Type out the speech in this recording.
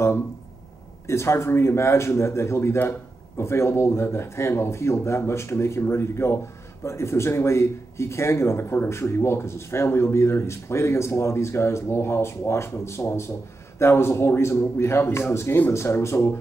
It's hard for me to imagine that he'll be that available, that the hand will have healed that much to make him ready to go. But if there's any way he can get on the court, I'm sure he will, because his family will be there. He's played against a lot of these guys, Lohaus, Washburn, and so on. So that was the whole reason we have this game on Saturday, so